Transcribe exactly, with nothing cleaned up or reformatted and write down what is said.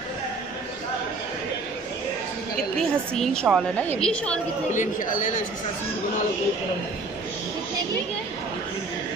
कितनी हसीन शॉल है ना ये भी। ये शॉल कितने? प्लेन शॉल लेना, इसके साथ सूट बना लो, कोई प्रॉब्लम। कितने की है?